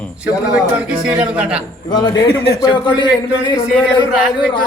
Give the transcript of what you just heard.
చెప్పులు పెట్టడానికి సీరియల్ ఉందట. ఇవాళ డేట్ 31/8/2025.